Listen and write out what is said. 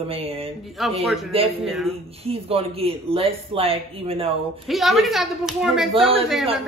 A man. Unfortunately, definitely, he's going to get less slack, even though he already got to perform at Summer Jam.